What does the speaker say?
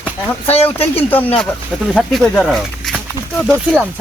এখন চাই উঠেন কিন্তু আপনি আবার। তো তুমি সত্যি কই ধরো? তো ধরছিলাম।